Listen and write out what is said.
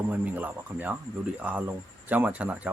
ပဲမင်္ဂလာပါခင်ဗျာ။မျိုးတွေအားလုံးကျန်းမာချမ်းသာကြ။